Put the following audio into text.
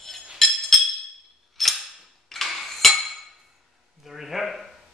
There you have it.